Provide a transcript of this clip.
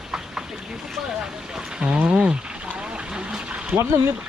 เป็นยูทูบเบอร์ อ๋อ วันหนึ่งนี่